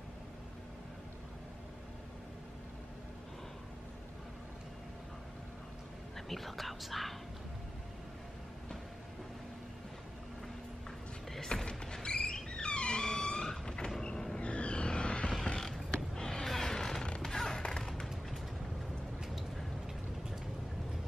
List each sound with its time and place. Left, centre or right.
6.1 s whispering: centre
11.6 s music: left
14.4 s vehicle: left
16.2 s a sound: centre
16.4 s music: centre
16.7 s a sound: centre
17.2 s music: centre